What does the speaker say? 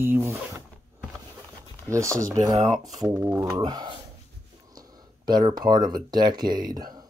This has been out for better part of a decade.